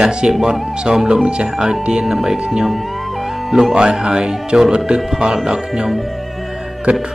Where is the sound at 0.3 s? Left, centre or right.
Right.